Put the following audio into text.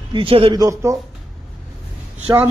पीछे से भी दोस्तों शान।